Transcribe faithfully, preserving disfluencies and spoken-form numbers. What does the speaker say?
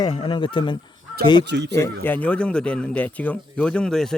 하는 것 같으면 작았죠, 잎사귀가. 예, 예, 요 정도 됐는데 지금 요 정도에서.